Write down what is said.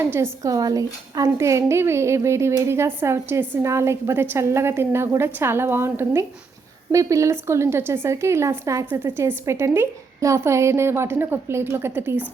చేసుకోవాలి. అంతే అండి. వేడి వేడిగా సర్వ్ చేసినా లేకపోతే చల్లగా తిన్నా కూడా చాలా బాగుంటుంది. మీ పిల్లల స్కూల్ నుంచి వచ్చేసరికి ఇలా స్నాక్స్ అయితే చేసి పెట్టండి. ఇలా ఫ్రై అయిన వాటిని ఒక ప్లేట్లోకి అయితే తీసుకు.